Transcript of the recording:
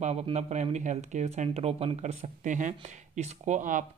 आप अपना primary health care centre open कर सकते हैं। इसको आप।